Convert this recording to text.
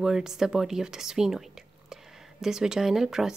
Towards the body of the sphenoid. This vaginal process.